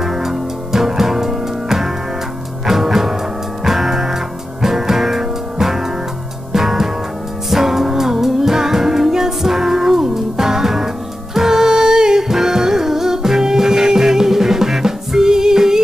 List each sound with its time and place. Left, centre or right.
0.0 s music: centre